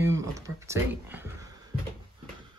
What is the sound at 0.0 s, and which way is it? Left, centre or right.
Speech, centre.